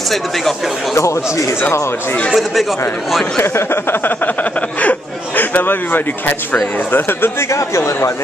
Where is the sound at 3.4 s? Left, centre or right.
Left.